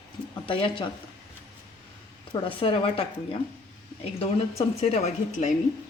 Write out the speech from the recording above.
आता याच्यात थोडासा रवा टाकूया. एक 2 चमचे रवा घेतला आहे मी.